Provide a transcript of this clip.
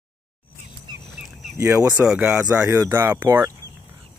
Yeah, what's up, guys? Out here at Dye Park.